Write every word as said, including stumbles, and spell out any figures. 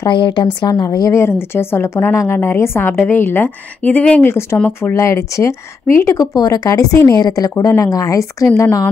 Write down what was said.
Fry ஐட்டம்ஸ்லாம் நிறையவே இருந்துச்சு. சொல்லப்போனால் நாங்கள் நிறைய சாப்பிடவே இல்லை. இதுவே எங்களுக்கு ஸ்டொமக் ஃபுல்லாகிடுச்சு. வீட்டுக்கு போகிற கடைசி நேரத்தில் கூட நாங்கள் ஐஸ்கிரீம் தான் நான்.